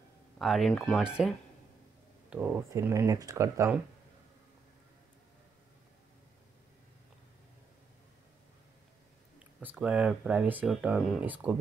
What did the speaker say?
आर्यन कुमार से। तो फिर मैं नेक्स्ट करता हूँ। उसके बाद प्राइवेसी और टर्म इसको।